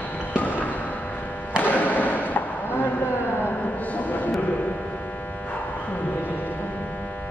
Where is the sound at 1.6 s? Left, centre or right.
Left.